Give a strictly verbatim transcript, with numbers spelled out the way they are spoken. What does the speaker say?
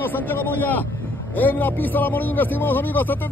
Santiago Moya en la pista La Moringa, estimados amigos.